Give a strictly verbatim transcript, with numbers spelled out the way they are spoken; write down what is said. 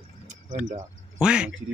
Kwenda. We.